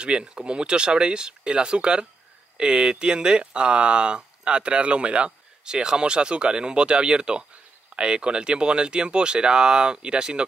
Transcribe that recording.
Bien, como muchos sabréis, el azúcar tiende a atraer la humedad. Si dejamos azúcar en un bote abierto, con el tiempo, irá siendo